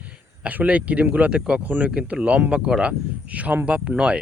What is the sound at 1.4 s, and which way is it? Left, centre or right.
Speech, centre.